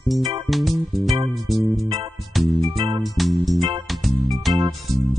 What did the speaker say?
(no speech)